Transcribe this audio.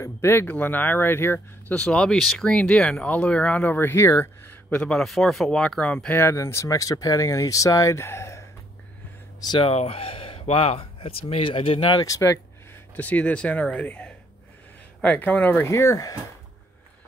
Big lanai right here. So this will all be screened in all the way around over here with about a 4-foot walk around pad and some extra padding on each side. So, wow, that's amazing. I did not expect to see this in already. All right, coming over here.